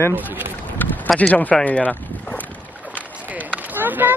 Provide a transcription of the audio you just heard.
Así son Fran y Diana. Es que...